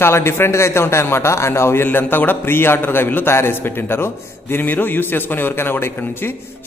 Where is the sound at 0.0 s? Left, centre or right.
Left.